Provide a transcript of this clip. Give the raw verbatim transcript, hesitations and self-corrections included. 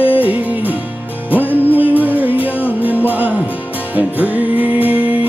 When we were young and wild and free.